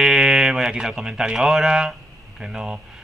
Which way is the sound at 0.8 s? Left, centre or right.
Centre.